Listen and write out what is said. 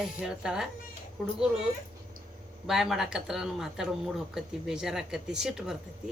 ಹೇಳ್ತಾಳೆ. ಹುಡುಗರು ಬಾಯ್ ಮಾಡಾಕತ್ರ ಮಾತಾಡೋ ಮೂಡ್ ಹೊಕ್ಕತಿ, ಬೇಜಾರಾಕತಿ, ಸಿಟ್ಟು ಬರ್ತೈತಿ.